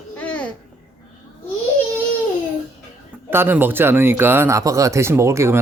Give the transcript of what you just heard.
응. 딸은 먹지 않으니까 아빠가 대신 먹을게 그러면.